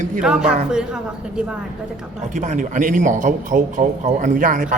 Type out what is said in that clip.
ที่โรงพยาบาล ก็พักฟื้นค่ะพักฟื้นที่บ้านก็จะกลับบ้าน เอาที่บ้านดีกว่าอันนี้หมอเขาอนุญาตให้ไป